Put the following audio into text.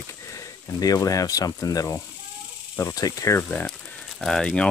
And be able to have something that'll take care of that. You can